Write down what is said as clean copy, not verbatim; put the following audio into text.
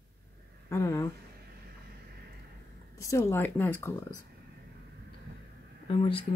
I don't know. They're still like nice colours. And we're just going